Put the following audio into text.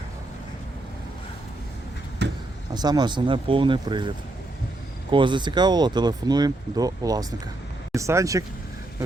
А саме основне — повний привід. Кого зацікавило, телефонуємо до власника. Нісанчик.